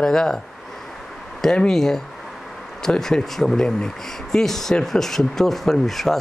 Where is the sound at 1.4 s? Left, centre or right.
Centre.